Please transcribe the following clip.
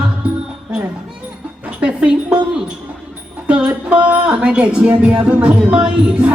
แต่สิงมึง เกิดมา ทำไมเด็กเชียร์เบียร์เพิ่งมาถึง ทำไม